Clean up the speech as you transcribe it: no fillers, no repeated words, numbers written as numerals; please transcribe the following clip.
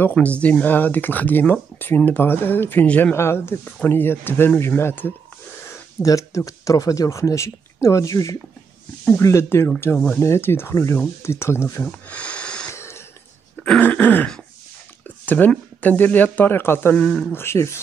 مزدي مع ديك الخديمه فين جامعه ديك القنيه تبان وجمعات دارت دوك الطروفه ديال الخناشي، وهاد جوج بلات ديالهم تا هما هنايا تيدخلوا لهم تيتخزنوا فيهم. التبن تندير ليها الطريقة، تنخشيه.